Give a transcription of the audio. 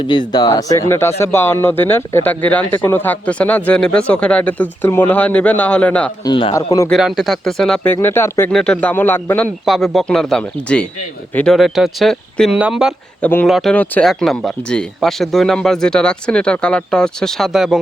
বীজ দেওয়া আছে। প্রেগনেন্ট আছে 52 দিনের, এটা গ্যারান্টি কোনো থাকতেছে না, যে নেবে চোখের আইডিতে যদি মনে হয় নেবে, না হলে না। না। আর কোনো গ্যারান্টি থাকতেছে না প্রেগনেন্টে, আর প্রেগনেন্টের দামও লাগবে না, পাবে বকনার দামে। জি। ভিডিওর এটা হচ্ছে 3 নাম্বার এবং লটের হচ্ছে 1 নাম্বার। জি। পাশে 2 নাম্বার যেটা রাখছেন এটার কালারটা হচ্ছে সাদা এবং